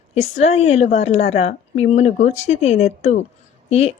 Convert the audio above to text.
ఇశ్రాయేలు వారలారా, మిమ్మును గూర్చి నేనెత్తు ఈ